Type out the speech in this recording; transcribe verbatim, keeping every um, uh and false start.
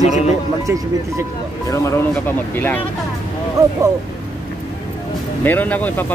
Marunong. Magsi-seventy-six po. Pero marunong ka pa magbilang. Opo. Meron ako ipapa